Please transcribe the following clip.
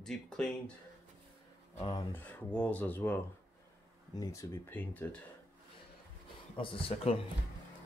Deep cleaned, and walls as well need to be painted. That's the second.